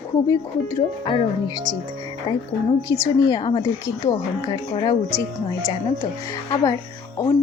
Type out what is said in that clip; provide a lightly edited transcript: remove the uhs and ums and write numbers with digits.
খুবই ক্ষুদ্র আর অনিশ্চিত। তাই কোনো কিছু নিয়ে আমাদের কিন্তু অহংকার করা উচিত নয়, জানো তো। আবার।